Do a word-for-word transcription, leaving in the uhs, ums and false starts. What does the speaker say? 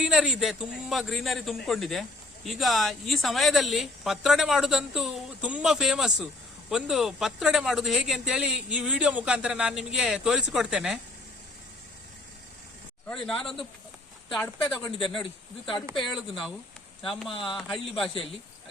Greenery ಇದೆ, ತುಂಬಾ greenery ತುಂಬಿಕೊಂಡಿದೆ. ಈಗ ಈ ಸಮಯದಲ್ಲಿ ಪತ್ರೊಡೆ ಮಾಡುದಂತೂ ತುಂಬಾ ಫೇಮಸ್. ಒಂದು ಪತ್ರೊಡೆ ಮಾಡುದು ಹೇಗೆ ಅಂತೇಳಿ ಈ ವಿಡಿಯೋ ಮುಖಾಂತರ ನಾನು ನಿಮಗೆ ತೋರಿಸಿಕೊಡ್ತೇನೆ. ನೋಡಿ, ನಾನೊಂದು ತಡ್ಪೆ ತಗೊಂಡಿದ್ದೇನೆ. ನೋಡಿ, ಇದು ತಡ್ಪೆ ಹೇಳುದು ನಾವು ನಮ್ಮ ಹಳ್ಳಿ ಭಾಷೆಯಲ್ಲಿ.